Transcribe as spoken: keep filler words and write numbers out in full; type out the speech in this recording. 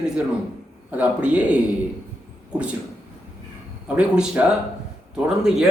என்ன செய்யணும்? அதை அப்படியே குடிச்சிடணும். அப்படியே குடிச்சிட்டா தொடர்ந்து.